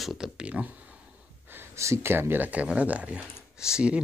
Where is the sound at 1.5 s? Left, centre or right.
Right.